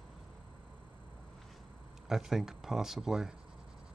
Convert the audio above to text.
I think, possibly.